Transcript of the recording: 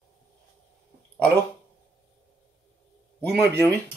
Alo? Wi mwen byen wi.